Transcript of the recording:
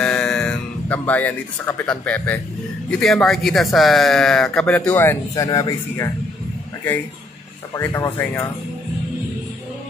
Tambayan dito sa Kapitan Pepe. Dito yan makikita sa Cabanatuan sa Nueva Ecija. Okay? So pakita ko sa inyo.